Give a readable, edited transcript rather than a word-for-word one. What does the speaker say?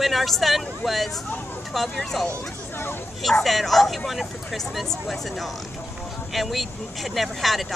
When our son was 12 years old, he said all he wanted for Christmas was a dog. And we had never had a dog.